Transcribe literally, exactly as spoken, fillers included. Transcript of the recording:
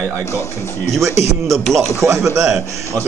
I, I got confused. You were in the block. What happened there? I was